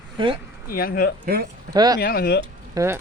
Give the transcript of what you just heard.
เฮ้ย อีหยังเหอะ เฮ้อ อีหยังเหรอเหอะ เฮ้อ